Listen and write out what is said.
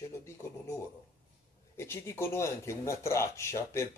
Ce lo dicono loro. E ci dicono anche una traccia per